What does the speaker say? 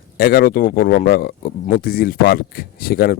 11তম পর্ব আমরা মতিঝিল পার্ক সেখানে।